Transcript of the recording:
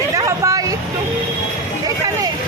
দেখো ভাই, একটু এখানে।